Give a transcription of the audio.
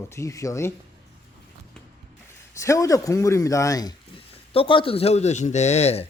드십시오. 새우젓 국물입니다. 똑같은 새우젓인데.